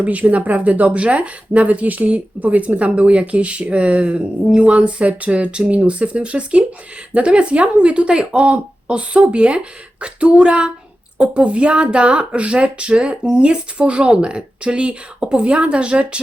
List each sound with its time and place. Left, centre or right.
0.0 s speech: right